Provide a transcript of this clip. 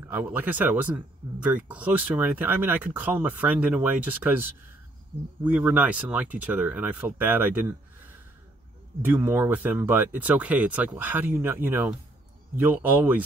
Like I said, I wasn't very close to him or anything. I mean, I could call him a friend in a way just because we were nice and liked each other, and I felt bad I didn't do more with him, but it's okay. It's like, well, how do you know, you know, you'll always